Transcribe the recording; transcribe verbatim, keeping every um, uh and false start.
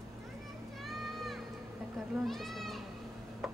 È Carloncho seguro.